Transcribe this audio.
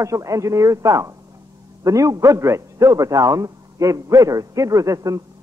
Commercial engineers found. The new Goodrich Silvertown gave greater skid resistance